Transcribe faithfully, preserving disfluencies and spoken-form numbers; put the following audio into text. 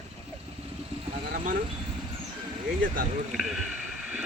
అలా రమ్మను. ఏం చేస్తారు రోడ్డు మీద?